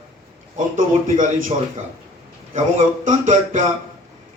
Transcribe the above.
অন্তর্বর্তীকালীন সরকার এবং অত্যন্ত একটা।